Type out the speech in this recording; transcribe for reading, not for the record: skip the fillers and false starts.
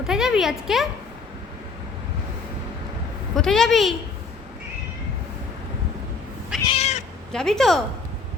কোথায় যাবি আজকে? কোথায় যাবি? যাবি তো?